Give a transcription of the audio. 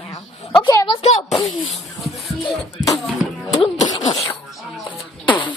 Okay, let's go.